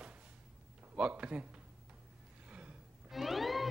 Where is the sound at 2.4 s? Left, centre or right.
Right.